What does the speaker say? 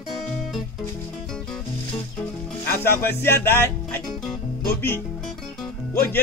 Nanso Akwasi Adae ade obi wogye.